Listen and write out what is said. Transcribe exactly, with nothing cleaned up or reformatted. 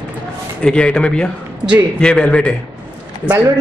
एक ही आइटम है भैया, जी। ये वेलवेट है। वेलवेट।